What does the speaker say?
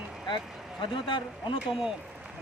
এক স্বাধীনতার অন্যতম।